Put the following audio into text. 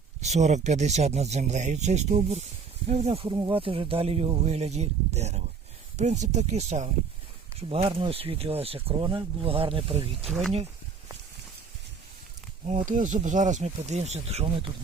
40-50 над землею цей стовбур. Ми будемо формувати вже далі його у вигляді дерева. Принцип такий самий, щоб гарно освітлювалася крона, було гарне провітрювання. От, і ось зараз ми подивимося, що ми тут.